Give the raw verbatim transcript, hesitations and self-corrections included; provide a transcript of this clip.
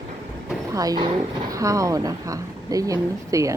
พายุเข้านะคะ ได้ยินเสียง